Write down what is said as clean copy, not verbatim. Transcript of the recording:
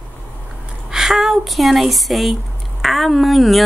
How can I say amanhã?